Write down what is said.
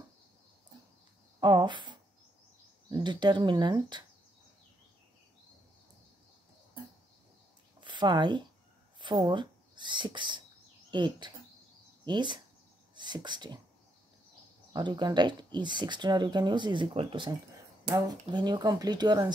Of determinant 5, 4, 6, 8 is 16, or you can write is 16, or you can use is equal to sign. Now when you complete your answer.